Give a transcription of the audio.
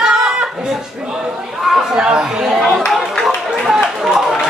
Ja, okay.